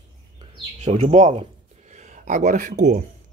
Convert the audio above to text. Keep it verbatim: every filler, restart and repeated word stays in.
Show de bola? Agora ficou.